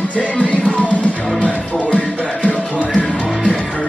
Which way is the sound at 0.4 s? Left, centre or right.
Left.